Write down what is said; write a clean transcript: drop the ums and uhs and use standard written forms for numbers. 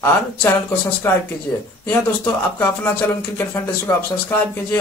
और चैनल को सब्सक्राइब कीजिए। यह दोस्तों आपका अपना channel cricket fantasy को आप सब्सक्राइब कीजिए।